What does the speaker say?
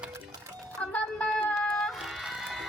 감사합니다.